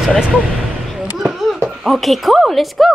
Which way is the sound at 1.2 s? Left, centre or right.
Centre.